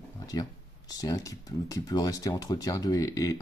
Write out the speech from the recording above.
On va dire. C'est un qui peut rester entre tiers 2 et